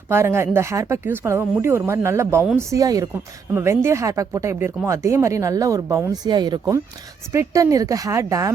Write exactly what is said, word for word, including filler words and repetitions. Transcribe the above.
பாருங்கள், இந்த hair bag use பண்ணது முடி ஒரு மாதிரி நல்ல பவுன்சியாக இருக்கும். நம்ம வெந்தய ஹேர் பேக் போட்டால் எப்படி இருக்குமோ அதே மாதிரி நல்ல ஒரு பவுன்சியாக இருக்கும். ஸ்ப்ளிட் இருக்க ஹேர் டேமேஜ்.